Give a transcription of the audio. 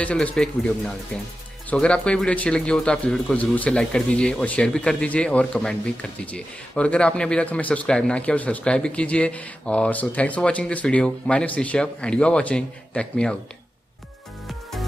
चलो इस पर एक वीडियो बना लेते हैं। सो अगर आपको ये वीडियो अच्छी लगी हो तो आप इस वीडियो को ज़रूर से लाइक कर दीजिए और शेयर भी कर दीजिए और कमेंट भी कर दीजिए। और अगर आपने अभी तक हमें सब्सक्राइब ना किया तो सब्सक्राइब भी कीजिए। और so thanks for watching this video. My name is Rishabh and you are watching Tech Me Out.